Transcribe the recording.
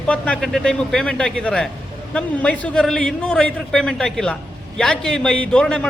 24 ಗಂಟೆ time payment ಹಾಕಿದ್ದಾರೆ. ನಮ್ಮ ಮೈಸೂರಲ್ಲಿ ಇನ್ನೂ ರೈತರಿಗೆ ಪೇಮೆಂಟ್ ಹಾಕಿಲ್ಲ. ಯಾಕೆ ಈ ಧೋರಣೆ?